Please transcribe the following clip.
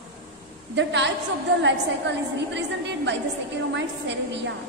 The types of the life cycle is represented by the Saccharomyces cerevisiae.